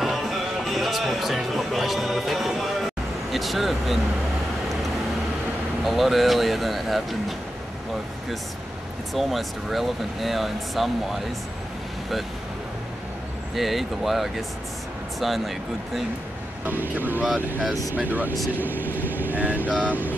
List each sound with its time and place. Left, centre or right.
0.0 s speech: centre
5.9 s speech: centre
9.1 s speech: centre
13.6 s speech: centre
16.6 s speech: right